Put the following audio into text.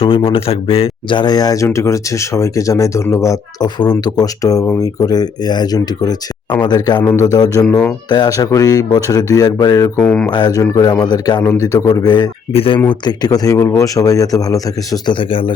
সময় মনে থাকবে। যারা এই আয়োজনটি করেছে সবাইকে জানাই ধন্যবাদ। অফুরন্ত কষ্ট এবং করে এই আয়োজনটি করেছে আমাদেরকে আনন্দ দেওয়ার জন্য। তাই আশা করি বছরে দুই একবার এরকম আয়োজন করে আমাদেরকে আনন্দিত করবে। বিদায় মুহূর্তে একটি কথাই বলবো, সবাই যাতে ভালো থাকে, সুস্থ থাকে, আল্লাহ।